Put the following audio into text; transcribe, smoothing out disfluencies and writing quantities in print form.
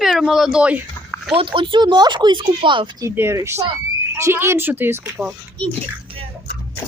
Молодой. От оцю ножку іскупав в тій дирочці. Чи іншу ти іскупав? Іншу.